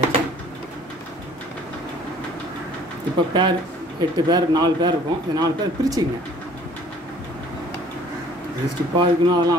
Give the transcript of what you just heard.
இப்போ பேர் 8 பேர் 4 பேர் இருக்கும். இந்த 4 பேர் பிரிச்சுங்க. இது ஸ்டிப்பாக இருக்கணும், அதெல்லாம்.